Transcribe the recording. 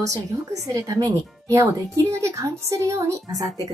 子を良くするために部屋をできるだけ換気するようになさってく